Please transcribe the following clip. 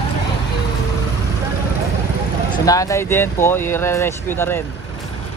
Si nanay din po, i-rescue na rin.